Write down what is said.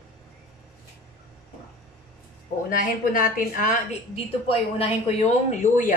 Uunahin po natin, dito po ay unahin ko yung luya.